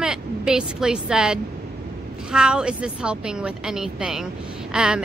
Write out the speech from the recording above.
Basically said, how is this helping with anything?